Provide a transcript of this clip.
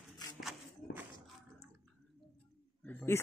इस।